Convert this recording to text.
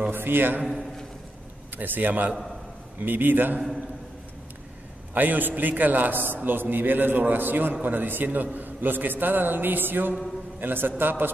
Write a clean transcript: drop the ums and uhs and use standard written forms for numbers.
Biografía, se llama Mi Vida. Ahí explica los niveles de oración, cuando diciendo los que están al inicio, en las etapas.